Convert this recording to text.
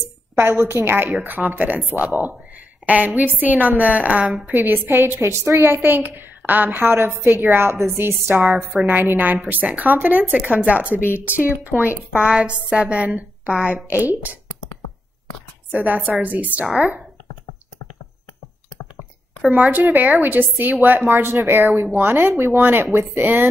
By looking at your confidence level. And we've seen on the previous page, page 3, I think, how to figure out the Z-star for 99% confidence. It comes out to be 2.5758. So that's our Z-star. For margin of error, we just see what margin of error we wanted. We want it within